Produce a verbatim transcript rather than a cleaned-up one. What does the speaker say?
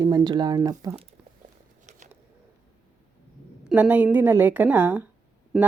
ಮಂಜುಳಾ ಅಣ್ಣಪ್ಪ. ನನ್ನ ಇಂದಿನ ಲೇಖನ.